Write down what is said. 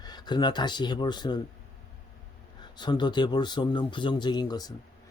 그러나 다시 해볼 수는 손도 대볼 수 없는 부정적인 것은.